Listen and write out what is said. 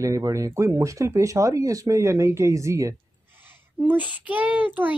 लेनी पड़ रही है। कोई मुश्किल पेश आ रही है इसमें या नहीं, कि इजी है? मुश्किल तो।